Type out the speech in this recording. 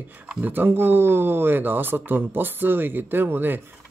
근데 짱구에 나왔었던 버스이기 때문에.